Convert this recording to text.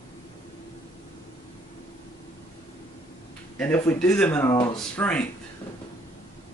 And if we do them in our own strength,